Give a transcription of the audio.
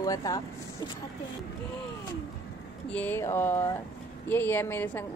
हुआ था। ये और यही है मेरे संग।